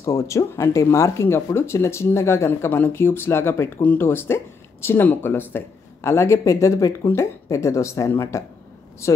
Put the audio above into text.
అంటే మార్కింగ్ అప్పుడు చిన్న చిన్నగా కనుక మనం క్యూబ్స్ లాగా పెట్టుకుంటూ వస్తే చిన్న ముక్కలు వస్తాయి. అలాగే పెద్దది పెట్టుకుంటే పెద్దది వస్తాయి అన్నమాట. సో.